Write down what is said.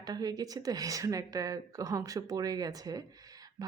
হয়ে গেছে তো এই জন্য একটা অংশ পড়ে গেছে।